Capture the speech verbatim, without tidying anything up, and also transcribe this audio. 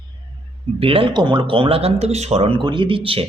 বেড়াল কমল কমলাকান্তকে স্মরণ করিয়ে দিচ্ছে।